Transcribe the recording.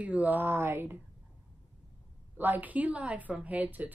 He lied. Like, he lied from head to